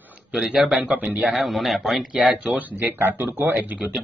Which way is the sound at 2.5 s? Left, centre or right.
Right.